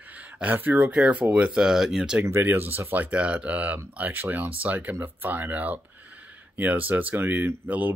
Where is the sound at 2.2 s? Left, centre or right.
Right.